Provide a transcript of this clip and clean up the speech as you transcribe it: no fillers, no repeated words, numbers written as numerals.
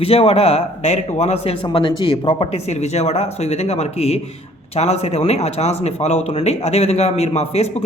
Vijayawada direct owner sale సంబంధించి property sale Vijayawada. So ఈ విధంగా మనకి ఛానల్స్ అయితే ఉన్నాయి. ఆ ఛానల్స్ని ఫాలో అవుతుండండి. అదేవిధంగా మీరు మా ఫేస్బుక్.